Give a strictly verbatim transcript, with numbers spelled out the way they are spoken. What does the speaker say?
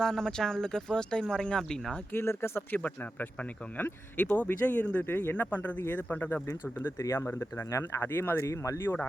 நம்ம சேனலுக்கு first time வரீங்க அப்படின்னா கீழே இருக்க சப்ஸ்கிரைப் பட்டனை ப்ரெஸ் பண்ணிக்கோங்க. இப்போது விஜய் இருந்துட்டு என்ன பண்ணுறது ஏது பண்ணுறது அப்படின்னு சொல்லிட்டு வந்து தெரியாமல் இருந்துட்டு இருந்தாங்க. அதே மாதிரி மல்லியோட.